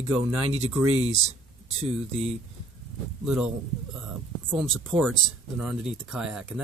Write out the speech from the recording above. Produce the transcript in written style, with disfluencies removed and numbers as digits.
Go 90 degrees to the little foam supports that are underneath the kayak, and